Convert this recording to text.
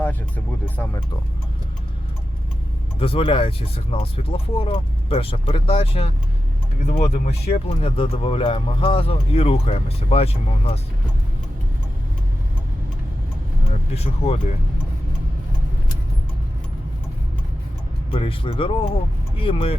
Це буде саме то. Дозволяючи сигнал світлофору, перша передача, підводимо зчеплення, додаємо газу і рухаємося. Бачимо, у нас пішоходи перейшли дорогу, і ми